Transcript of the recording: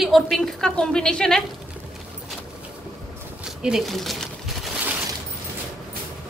और पिंक का कॉम्बिनेशन है, ये देख लीजिए।